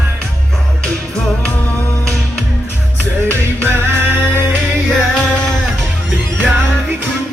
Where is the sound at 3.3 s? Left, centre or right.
Right.